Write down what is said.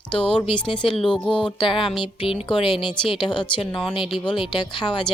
তো ওর বিজনেসের লোগোটা আমি প্রিন্ট করে এনেছি। এটা হচ্ছে নন এডিবল, এটা খাওয়া।